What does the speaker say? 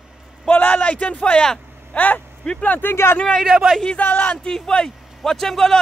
Bola lighting fire. Eh? We planting garden right there, boy. He's a land thief, boy. Watch him go.